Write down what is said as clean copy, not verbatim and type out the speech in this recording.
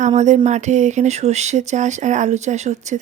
আমাদের মাঠে এখানে সর্ষে চাষ আর আলু চাষ হচ্ছে।